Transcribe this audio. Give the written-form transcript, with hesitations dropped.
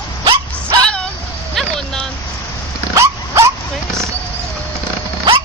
Szarom! Nem onnan! Menj vissza.